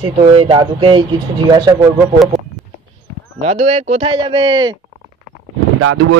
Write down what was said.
তো এই দাদুকেই কিছু জিজ্ঞাসা করবো। দাদু, এ কোথায় যাবে? দাদু।